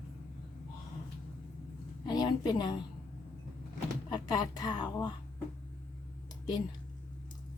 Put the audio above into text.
อันนี้มันเป๋นหยัง ผักกาดขาวอะ กิ๋น